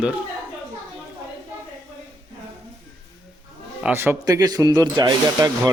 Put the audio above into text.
আর সব থেকে সুন্দর জায়গাটা ঘর।